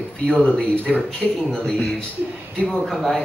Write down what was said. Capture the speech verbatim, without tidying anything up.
Feel the leaves. They were kicking the leaves. People would come by.